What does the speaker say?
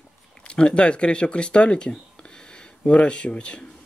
Да, и скорее всего кристаллики выращивать.